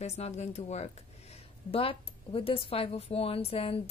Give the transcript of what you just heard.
It's not going to work. But with this Five of Wands and